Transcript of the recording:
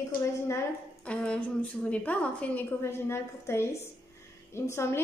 Écho vaginale. Je me souvenais pas avoir fait une écho vaginale pour Thaïs. Il me semblait.